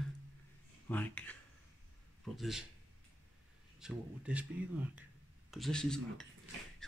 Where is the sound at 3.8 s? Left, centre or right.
Centre.